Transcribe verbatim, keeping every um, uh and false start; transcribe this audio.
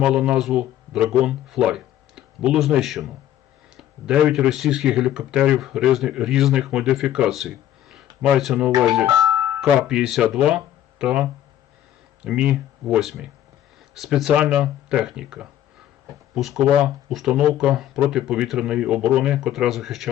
Мала назву Dragonfly. Було знищено дев'ять російських гелікоптерів різних модифікацій. Мається на увазі К п'ятдесят два та Мі вісім. Спеціальна техніка. Пускова установка протиповітряної оборони, котра захищала.